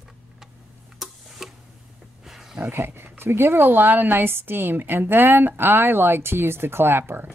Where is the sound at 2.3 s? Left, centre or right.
Centre.